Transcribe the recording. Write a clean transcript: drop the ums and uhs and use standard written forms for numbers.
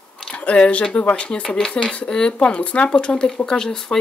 żeby właśnie sobie w tym pomóc. Na początek pokażę swoje